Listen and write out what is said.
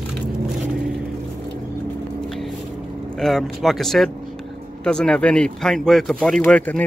Like I said, doesn't have any paintwork or bodywork that